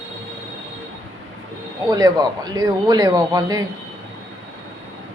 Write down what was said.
ওলে বাবা লে, ওলে বাবা লে।